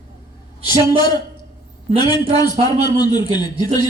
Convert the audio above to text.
100 नवीन transformer मंजूर केले. जिथं.